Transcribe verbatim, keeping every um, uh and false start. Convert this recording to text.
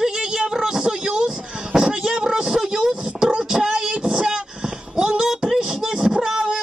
Євросоюз, що Євросоюз втручається у внутрішні справи.